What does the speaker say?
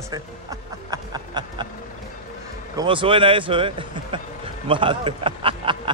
¿Cómo suena eso, eh? Madre.